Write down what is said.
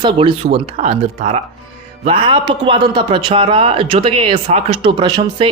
ಗೊಳಿಸುವಂತಹ ನಿರ್ಧಾರ. ವ್ಯಾಪಕವಾದಂಥ ಪ್ರಚಾರ ಜೊತೆಗೆ ಸಾಕಷ್ಟು ಪ್ರಶಂಸೆ.